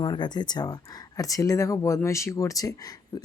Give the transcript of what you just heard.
তোমার কাছে চাওয়া। আর ছেলে দেখো বদমাইশি করছে।